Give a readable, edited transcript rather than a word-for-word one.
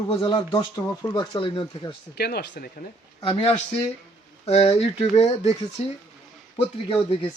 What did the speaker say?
উপজেলার 10 নম্বর ফুলবাগচালা ইউনিয়ন থেকে আসছি। কেন আসছেন এখানে? আমি আসছি, ইউটিউবে দেখেছি, পত্রিকাও দেখেছি।